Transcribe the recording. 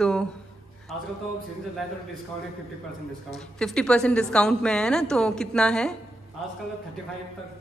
तो आजकल तो सीजन चल रहा है तो डिस्काउंट है, 50% डिस्काउंट। 50% डिस्काउंट में है ना, तो कितना है? आजकल 35 तक।